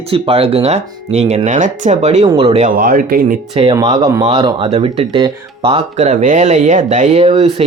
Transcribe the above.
பழகுங்க. நீங்கள் நினச்சபடி உங்களுடைய வாழ்க்கை நிச்சயமாக மாறும். அதை விட்டுட்டு பார்க்குற வேலையை தயவு